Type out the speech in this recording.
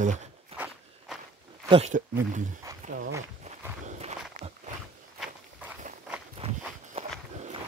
Tähtä mentiin. Joo.